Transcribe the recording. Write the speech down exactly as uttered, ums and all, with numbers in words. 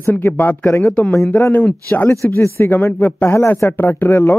की बात करेंगे तो महिंद्रा ने उनचालीस सेगमेंट में पहला ऐसा ट्रैक्टर।